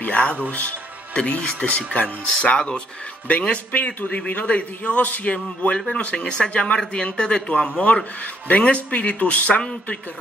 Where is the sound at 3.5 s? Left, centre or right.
Left.